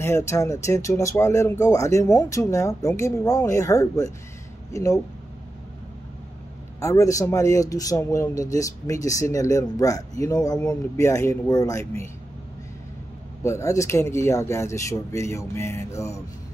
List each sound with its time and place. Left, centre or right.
0.0 s speech: centre
6.8 s speech: centre
13.4 s speech: centre